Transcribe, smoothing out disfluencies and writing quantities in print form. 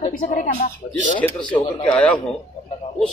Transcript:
जिस क्षेत्र से होकर के आया हूँ उस।